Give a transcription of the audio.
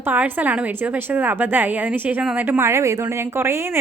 പാഴ്സലാണ് മേടിച്ചത്. പക്ഷേ അത് അബദ്ധമായി. അതിനുശേഷം നന്നായിട്ട് മഴ പെയ്തുകൊണ്ട് ഞാൻ കുറേ നേരം.